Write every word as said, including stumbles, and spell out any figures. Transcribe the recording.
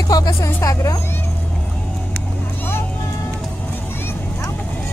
Qual que é o seu Instagram?